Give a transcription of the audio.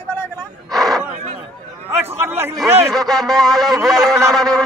যুঁজি থকা ম'হ হালৰ গোৱালৰ নাম আমি।